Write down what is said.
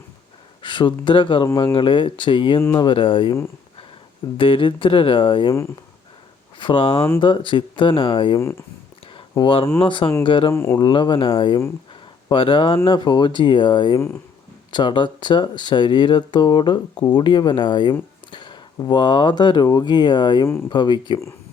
ക്ഷുദ്രകർമ്മങ്ങളെ ചെയ്യുന്നവരായും ദരിദ്രരായും ഭ്രാന്തചിത്തനായും വർണ്ണസങ്കരം ഉള്ളവനായും പരാന്നഭോജിയായും ചടച്ച ശരീരത്തോട് കൂടിയവനായും വാതരോഗിയായും ഭവിക്കും.